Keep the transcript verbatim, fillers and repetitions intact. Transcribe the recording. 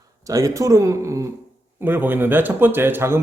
자, 이게 투룸을 보겠는데 첫 번째 작은.